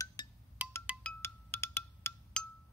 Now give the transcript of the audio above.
(no speech)